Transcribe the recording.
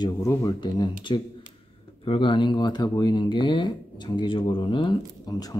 적으로 볼 때는, 즉 별거 아닌 것 같아 보이는 게 장기적으로는 엄청.